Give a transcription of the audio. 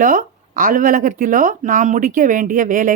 அலுவலகத்திலோ நாம் முடிக்க வேண்டிய வேலை.